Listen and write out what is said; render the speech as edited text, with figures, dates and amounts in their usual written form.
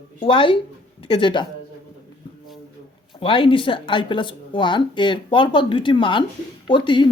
Y যেটা Y নিচে I plus one এর পরপর দুইটি মান অতি।